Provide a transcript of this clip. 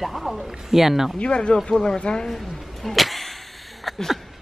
Yeah, no. You better do a pull and return.